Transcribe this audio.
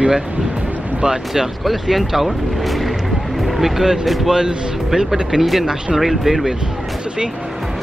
Everywhere. But it's called the CN Tower because it was built by the Canadian National Railways. So see,